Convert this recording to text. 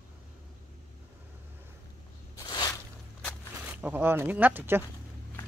Con ơ này nhức nách thiệt chứ.